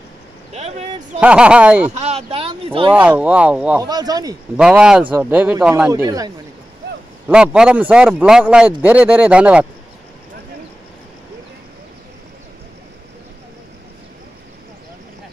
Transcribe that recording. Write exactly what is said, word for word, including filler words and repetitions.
Hi. Wow wow wow, बवाल छ David online TV. ल पदम सर ब्लगलाई धेरै धेरै धन्यवाद।